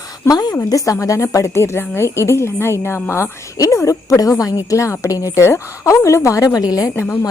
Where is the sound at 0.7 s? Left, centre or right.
Left.